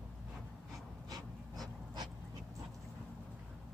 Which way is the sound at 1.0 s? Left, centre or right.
Right.